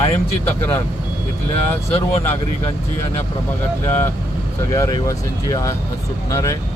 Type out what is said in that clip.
कायमची तक्रार इथल्या सर्व नागरिकांची आणि या प्रभागातल्या सगळ्या रहिवाशांची आज सुटणार आहे.